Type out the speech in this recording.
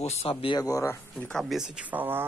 Vou saber agora de cabeça te falar.